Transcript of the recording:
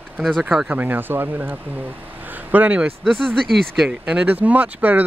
And there's a car coming now, so I'm gonna have to move. But anyways, this is the East Gate, and it is much better.